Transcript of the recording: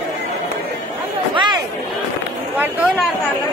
వాళ్ళు తోలాడతారు.